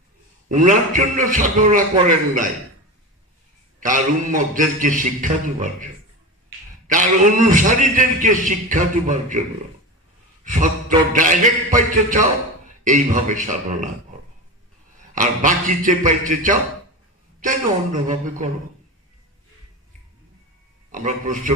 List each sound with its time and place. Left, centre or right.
0.5 s a man's voice: right
3.8 s a man's voice: right
6.9 s a man's voice: right
10.4 s a man's voice: right
15.1 s a man's voice: right
18.0 s a man's voice: right
20.9 s a man's voice: right